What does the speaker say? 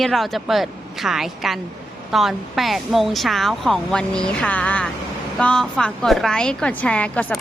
เราจะเปิดขายกันตอน 8 โมงเช้าของวันนี้ค่ะ ก็ฝากกดไลค์ กดแชร์ กด